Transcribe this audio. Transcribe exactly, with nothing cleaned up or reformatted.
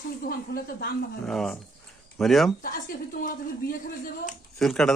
দোকান খুলে তো দাম না। হ্যাঁ। মরিয়ম, আজকে ফির তোমরা তো ফির বিয়ে খাবে যাবো। চুল কাটা।